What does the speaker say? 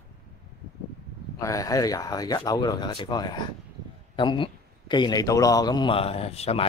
喺度由一樓嗰度有個地方嚟。咁既然嚟到咯，咁啊上埋。